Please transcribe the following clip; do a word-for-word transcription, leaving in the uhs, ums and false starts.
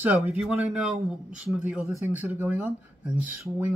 So if you want to know some of the other things that are going on, then swing